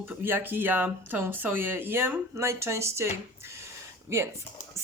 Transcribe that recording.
W jaki ja tą soję jem najczęściej. Więc